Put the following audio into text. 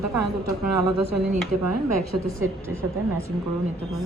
কানের দুলটা আপনারা আলাদা চাইলে নিতে পারেন বা একসাথে সেটের সাথে ম্যাচিং করেও নিতে পারেন।